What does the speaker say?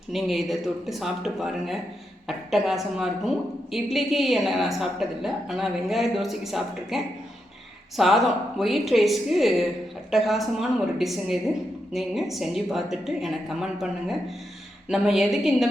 நீங்கள் இதை தொட்டு சாப்பிட்டு பாருங்கள், அட்டகாசமாக இருக்கும். இட்லிக்கு நான் சாப்பிட்டதில்லை, ஆனால் வெங்காய தோசைக்கு சாப்பிட்ருக்கேன். சாதம் ஒயிட் ரைஸ்க்கு அட்டகாசமான ஒரு டிஷ்ஷுங்க இது. நீங்கள் செஞ்சு பார்த்துட்டு எனக்கு கமெண்ட் பண்ணுங்கள். நம்ம எதுக்கு இந்த